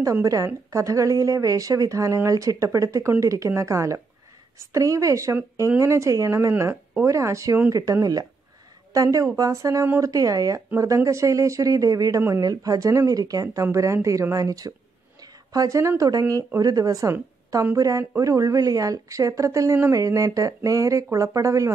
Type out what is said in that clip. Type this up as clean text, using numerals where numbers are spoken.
തമ്പുരാൻ കഥകളിയിലെ വേഷവിധാനങ്ങൾ ചിട്ടപ്പെടുത്തിക്കൊണ്ടിരിക്കുന്ന കാലം. സ്ത്രീവേഷം എങ്ങനെ ചെയ്യണമെന്ന് ഒരാശയവും കിട്ടുന്നില്ല. തന്റെ ഉപാസനാമൂർത്തിയായ മൃദംഗശൈലേശ്വരി ദേവിയുടെ മുന്നിൽ ഭജനമിരിക്കാൻ തമ്പുരാൻ തീരുമാനിച്ചു. ഭജനം തുടങ്ങി ഒരു ദിവസം തമ്പുരാൻ ഒരു ഉൾവിളിയാൽ ക്ഷേത്രത്തിൽ നിന്നും എഴുന്നേറ്റ് നേരെ കുളപ്പടവിൽ.